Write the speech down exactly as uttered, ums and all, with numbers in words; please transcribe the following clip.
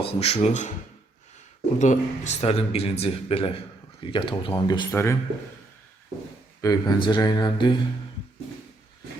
Baxmışıq. Burada istərdim birinci belə yataq otağını göstərim. Böyük pəncərə iləndir.